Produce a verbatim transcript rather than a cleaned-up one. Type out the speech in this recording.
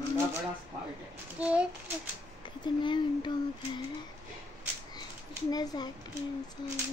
बड़ा फॉल्ट है। कितने मिनटों में कर रहा है, कितने सेकंड्स।